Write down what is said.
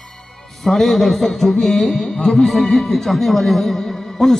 सारे दर्शक जो भी हैं, जो भी संगीत के चाहने वाले हैं, उन।